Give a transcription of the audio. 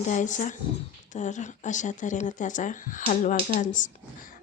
द्यायचा. तर अशा तऱ्हेनं त्याचा हलवा.